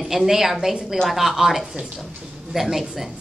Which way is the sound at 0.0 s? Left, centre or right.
Centre.